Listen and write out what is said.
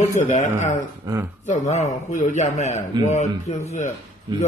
我这个按正常回头价卖，我平时一个。